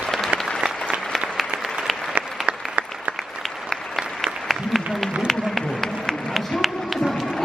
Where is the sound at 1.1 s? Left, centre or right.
Centre.